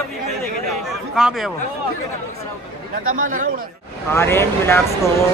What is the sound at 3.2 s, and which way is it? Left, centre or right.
Speech, right.